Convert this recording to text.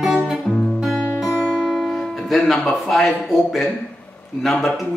And then number 5 open, number 2